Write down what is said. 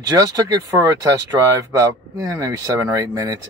Just took it for a test drive, about maybe 7 or 8 minutes.